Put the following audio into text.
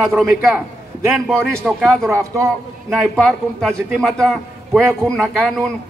Αναδρομικά. Δεν μπορεί στο κάδρο αυτό να υπάρχουν τα ζητήματα που έχουν να κάνουν.